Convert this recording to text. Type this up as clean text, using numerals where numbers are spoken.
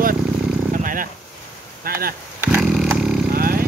Luôn. Tắt máy này. Lại này. Đấy.